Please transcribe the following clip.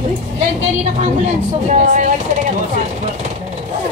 Len, kanina ka mo, Len. So, No, I like sitting at the front.